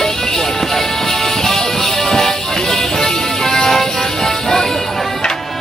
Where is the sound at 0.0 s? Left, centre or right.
Centre.